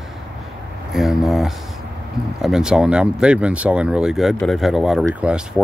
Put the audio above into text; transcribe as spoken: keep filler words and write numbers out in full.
And uh, I've been selling them. They've been selling really good, but I've had a lot of requests.